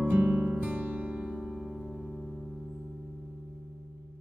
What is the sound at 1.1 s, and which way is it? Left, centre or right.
Music, centre.